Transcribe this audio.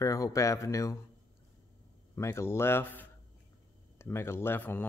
Fairhope Avenue, make a left, make a left on